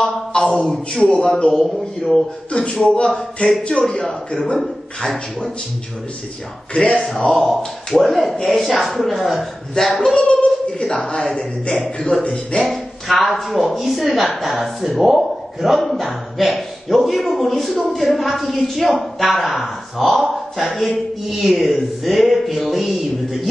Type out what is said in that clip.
아우, 주어가 너무 길어. 또 주어가 that절이야. 그러면 가주어, 진주어를 쓰죠. 그래서 원래 that이 앞으로 나가면 that 이렇게 나가야 되는데 그것 대신에 가주어 it을 갖다가 쓰고 그런 다음에 여기 부분이 수동태로 바뀌겠지요. 따라서 자, it is believed.